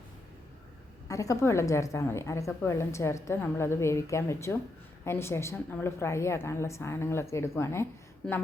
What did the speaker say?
അരക്കപ്പ് വെള്ളം ചേർത്താൽ മതി. അരക്കപ്പ് വെള്ളം ചേർത്ത് നമ്മളത് വേവിക്കാൻ വെച്ചു. അതിന് ശേഷം നമ്മൾ ഫ്രൈ ആക്കാനുള്ള സാധനങ്ങളൊക്കെ എടുക്കുവാണേ.